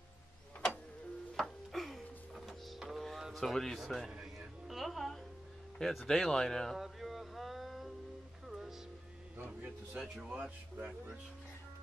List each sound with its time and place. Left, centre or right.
1.3 s music: centre
3.3 s speech: centre
4.2 s music: centre
5.8 s speech: centre
6.8 s a sound: centre
8.5 s music: centre
9.4 s a sound: centre